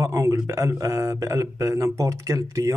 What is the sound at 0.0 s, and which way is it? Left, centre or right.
A man's voice, right.